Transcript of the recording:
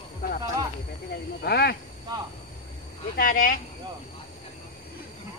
Hah? Bisa deh.